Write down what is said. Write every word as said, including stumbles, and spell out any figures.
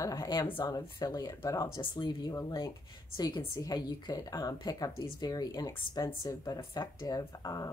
An Amazon affiliate, but I'll just leave you a link so you can see how you could um, pick up these very inexpensive but effective um,